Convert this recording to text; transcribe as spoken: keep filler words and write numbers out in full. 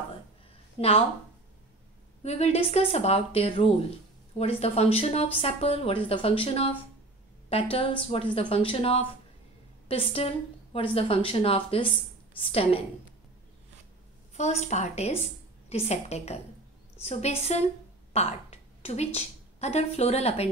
Now we will discuss about their role. What is the function of sepal? What is the function of petals? What is the function of pistil? What is the function of this stamen? First part is receptacle. So basal part to which other floral appendages